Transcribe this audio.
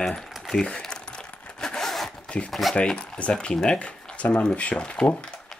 tych tutaj zapinek. Co mamy w środku?